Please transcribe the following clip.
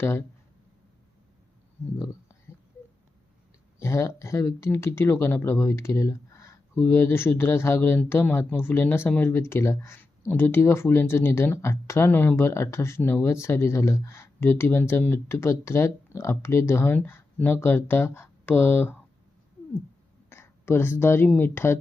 आहे. बघा, ह्या व्यक्तीने किती लोकांना प्रभावित केलेलं. Who were the Shudras हा ग्रंथ महात्मा फुलेंना समर्पित केला. ज्योतिबा फुलेंचं निधन 18 नोव्हेंबर 1890 साली झालं. ज्योतिबांच्या मृत्यूपत्रात आपले दहन न करता पळसदारी मिठात.